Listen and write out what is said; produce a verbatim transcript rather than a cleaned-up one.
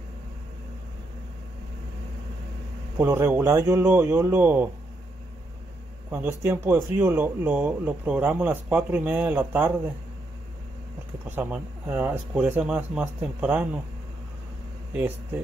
Por lo regular yo lo, yo lo, cuando es tiempo de frío lo, lo, lo programo a las cuatro y media de la tarde, porque pues ama-, a, oscurece más, más temprano. Este.